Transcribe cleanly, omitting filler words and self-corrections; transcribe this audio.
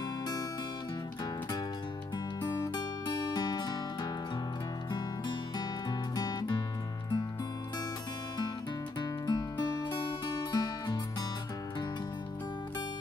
(no speech)